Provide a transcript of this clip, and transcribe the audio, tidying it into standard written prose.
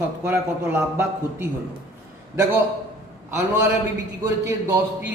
শতকরা কত লাভ বা ক্ষতি হলো? দেখো, আনোয়ার আলী বিক্রি করেছে 10টি।